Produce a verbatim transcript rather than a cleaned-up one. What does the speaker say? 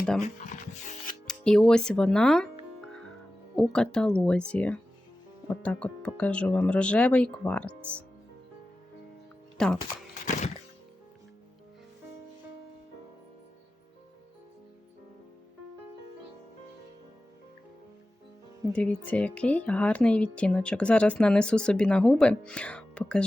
І ось вона у каталозі. Отак от покажу вам рожевий кварц. Так. Дивіться, який гарний відтіночок. Зараз нанесу собі на губи, покажу.